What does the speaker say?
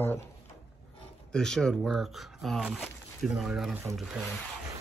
But they should work, even though I got them from Japan.